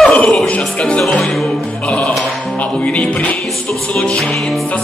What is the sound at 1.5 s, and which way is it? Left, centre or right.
Music, centre.